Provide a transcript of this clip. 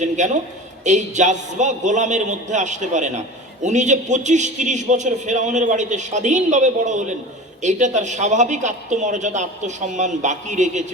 কেন? এই জাজবা গোলামের মধ্যে আসতে পারে না। উনি যে 25-30 বছর ফেরাউনের বাড়িতে স্বাধীনভাবে বড় হলেন, এইটা তার স্বাভাবিক আত্মমর্যাদা, আত্মসম্মান বাকি রেখেছে।